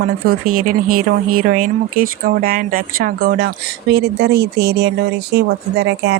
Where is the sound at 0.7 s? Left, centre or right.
Right.